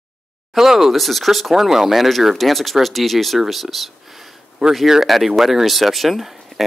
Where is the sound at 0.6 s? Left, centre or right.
Centre.